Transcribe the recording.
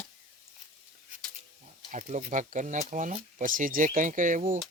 આટલો ભાગ કરી નાખવાનો. પછી જે કંઈ કંઈ એવું.